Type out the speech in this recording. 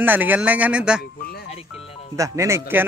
నలిగెళ్ళినా కానీ దా దా నేను ఎక్కాను.